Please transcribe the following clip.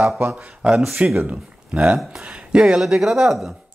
Etapa no fígado, né? E aí ela é degradada.